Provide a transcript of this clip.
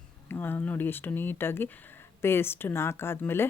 ನೋಡಿ ಎಷ್ಟು ನೀಟಾಗಿ ಪೇಸ್ಟ್ ನಾಕಾದಮೇಲೆ.